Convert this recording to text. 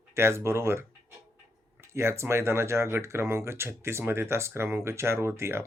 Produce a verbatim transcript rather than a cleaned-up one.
त्याचबरोबर याच मैदानाच्या गट क्रमांक छत्तीसमध्ये तास क्रमांक चारवरती.